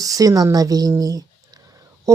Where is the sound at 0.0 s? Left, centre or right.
Right.